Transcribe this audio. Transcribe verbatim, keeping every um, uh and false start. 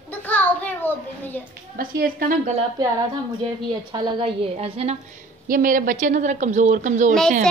दिखाओ फिर वो भी मुझे। बस ये इसका ना गला प्यारा था, मुझे भी अच्छा लगा। ये ऐसे ना, ये मेरे बच्चे ना ज़रा कमज़ोर कमज़ोर से हैं।